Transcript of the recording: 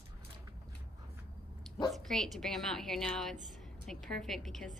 It's great to bring them out here now. It's like perfect because